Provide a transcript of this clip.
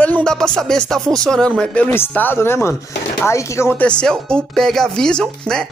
Não dá pra saber se tá funcionando, mas pelo estado, né, mano? Aí o que que aconteceu? O Pegavision, né?